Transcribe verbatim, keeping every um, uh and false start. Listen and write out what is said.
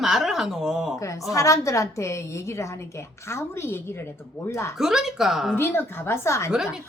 말을 하노? 그래, 어. 사람들한테 얘기를 하는 게 아무리 얘기를 해도 몰라. 그러니까. 우리는 가봐서 아니까. 그러니까.